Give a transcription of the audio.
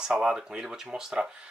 Salada com ele, vou te mostrar.